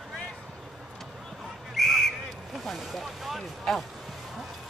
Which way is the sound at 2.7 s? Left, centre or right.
Centre.